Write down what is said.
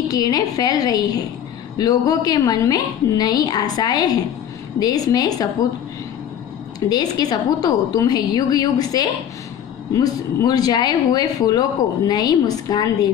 किरणें फैल रही है। लोगों के मन में नई आशाएं हैं। देश के सपूतों, तुम्हें युग युग से मुरझाए हुए फूलों को नई मुस्कान देनी।